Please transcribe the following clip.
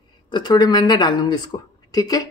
तो थोड़े मैं अंदर डालूंगी इसको, ठीक है।